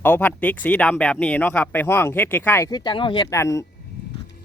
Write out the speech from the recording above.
เอาพลาสติกสีดำแบบนี้เนาะครับไปห้องเฮ็ดคล้ายๆคือจังเฮาเฮ็ดอัน